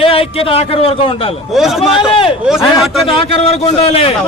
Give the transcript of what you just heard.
ఐక్యత ఆఖరి వరకు ఉండాలి. ఐక్యత ఆఖరి వరకు ఉండాలి.